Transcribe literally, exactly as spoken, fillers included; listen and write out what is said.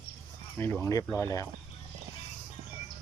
ในหลวงเรียบร้อยแล้ว